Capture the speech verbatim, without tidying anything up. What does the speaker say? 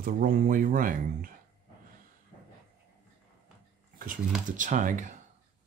The wrong way round, because we need the tag.